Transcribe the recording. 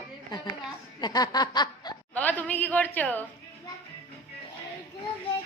বাবা তুমি কি করছো?